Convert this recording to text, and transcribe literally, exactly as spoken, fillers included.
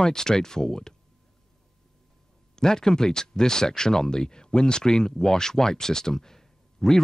Quite straightforward. That completes this section on the windscreen wash wipe system. Re